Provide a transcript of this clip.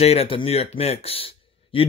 Shade at the New York Knicks. You